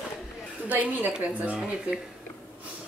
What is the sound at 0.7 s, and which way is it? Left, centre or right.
Speech, right.